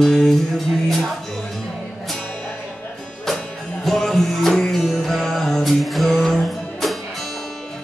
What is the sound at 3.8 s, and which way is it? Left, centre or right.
Music, centre.